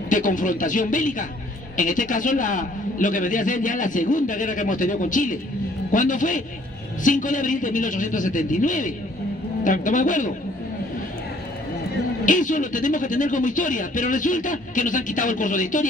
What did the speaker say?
De confrontación bélica. En este caso, lo que vendría a ser ya la segunda guerra que hemos tenido con Chile. ¿Cuándo fue? 5 de abril de 1879. ¿Estamos de acuerdo? Eso lo tenemos que tener como historia, pero resulta que nos han quitado el curso de historia.